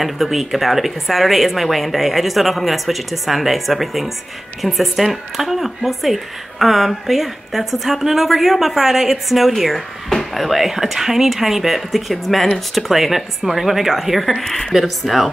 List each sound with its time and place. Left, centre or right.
0.0 s a woman's voice: centre